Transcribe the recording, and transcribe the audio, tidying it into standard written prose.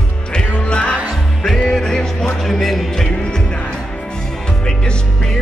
Tail lights red as marching into the night. They disappear.